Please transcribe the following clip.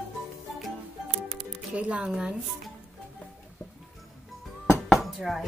Kailangan dry.